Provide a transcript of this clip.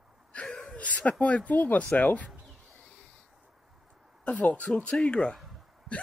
So I bought myself a Vauxhall Tigra.